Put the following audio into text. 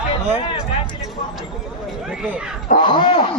ఆహా!